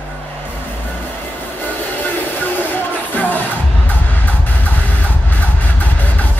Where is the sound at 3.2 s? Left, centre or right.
Left.